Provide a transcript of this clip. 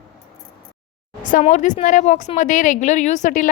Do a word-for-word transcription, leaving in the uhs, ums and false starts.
समोर दिसणाऱ्या बॉक्समध्ये रेग्युलर यूजसाठी.